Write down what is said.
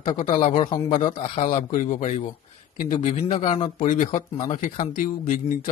সাৰ্থকতা লাভৰ সংবাদত আশা লাভ কৰিব পাৰিব। কিন্তু বিভিন্ন কাৰণত পৰিৱেশত মানসিক শান্তিও বিঘ্নিত।